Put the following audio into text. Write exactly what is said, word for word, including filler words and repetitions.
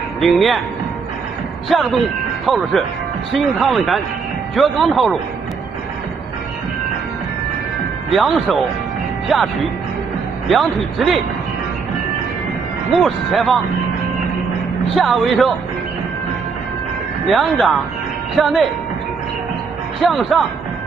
领练下个动套路是新螳螂拳绝刚套路，两手下垂，两腿直立，目视前方，下为手，两掌向内，向上。